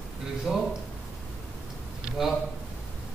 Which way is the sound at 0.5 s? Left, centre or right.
Centre.